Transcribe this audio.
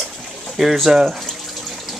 Here's a